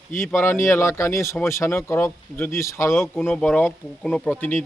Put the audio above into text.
ই পারানি এলাকানি সমস্যানো করক যদি সাগো কোনো বরক কোনো প্রতিনিধি।